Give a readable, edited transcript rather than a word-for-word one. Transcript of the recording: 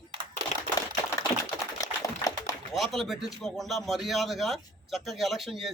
వాతలు పెట్టించుకోకుండా మర్యాదగా చక్కగా ఎలక్షన్ చేసి.